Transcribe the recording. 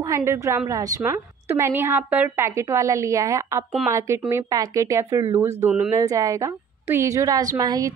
200 ग्राम राजमा। तो मैंने यहाँ पर पैकेट वाला लिया है, आपको मार्केट में पैकेट या फिर लूज़ दोनों मिल जाएगा। तो ये जो राजमा है ये